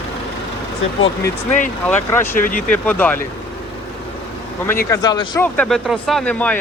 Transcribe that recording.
Цепок міцний, але краще відійти подалі. Бо мені казали, що в тебе троса немає.